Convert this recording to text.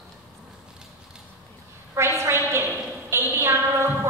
Bryce Rankin, AB Honor Roll.